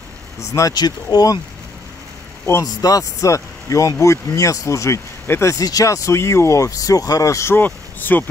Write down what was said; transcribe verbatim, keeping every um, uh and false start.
Значит, он, он сдастся и он будет мне служить. Это сейчас у Иова все хорошо, все.